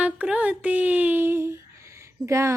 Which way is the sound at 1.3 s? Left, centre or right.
Right.